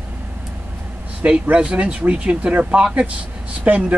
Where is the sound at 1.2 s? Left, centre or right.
Right.